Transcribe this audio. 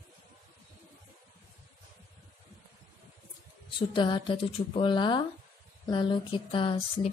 Sudah ada 7 pola, lalu kita slip.